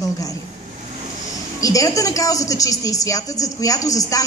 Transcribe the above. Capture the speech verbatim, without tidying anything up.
България. Идеята на каузата "Чист е и светът", зад която застана